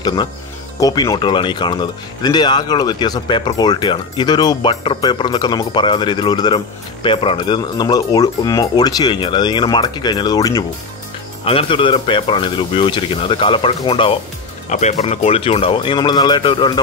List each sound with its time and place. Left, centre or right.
0.0 s speech: centre